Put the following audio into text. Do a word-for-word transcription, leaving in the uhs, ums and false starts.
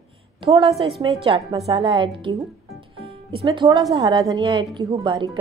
थोड़ा सा इसमें चाट मसाला ऐड की हूँ। इसमें थोड़ा सा हरा धनिया ऐड की हूँ बारीक।